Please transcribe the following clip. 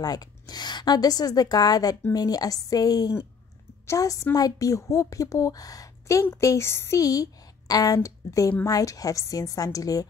Like, now this is the guy that many are saying just might be who people think they see, and they might have seen Sandile.